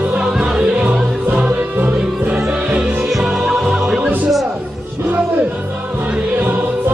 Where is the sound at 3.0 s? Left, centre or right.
Centre.